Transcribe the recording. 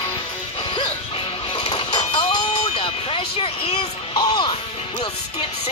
Oh, the pressure is on. We'll skip.